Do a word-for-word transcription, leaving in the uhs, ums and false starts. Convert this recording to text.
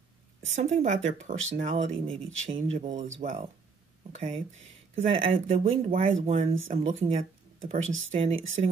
Something about their personality may be changeable as well, okay? Because I, I, the winged wise ones, I'm looking at the person standing, sitting.